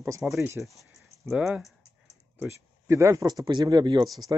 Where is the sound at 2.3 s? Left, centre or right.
Right.